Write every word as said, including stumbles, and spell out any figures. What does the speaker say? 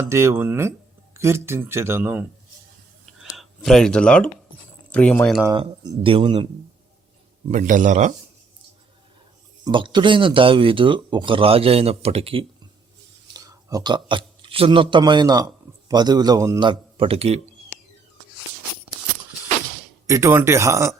దేవుణ్ణి కీర్తించెదను. Praise the lord. ప్రియమైన దేవుని బిడ్డలరా, భక్తుడైన దావీదు ఒక రాజు అయినప్పటికీ, ఒక అత్యున్నతమైన పదవిలో ఉన్నప్పటికీ, ఇటువంటి.